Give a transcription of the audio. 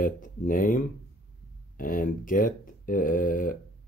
Get name and get.